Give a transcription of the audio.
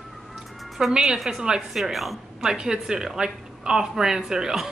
For me, it tasted like cereal, like kid cereal, like off-brand cereal.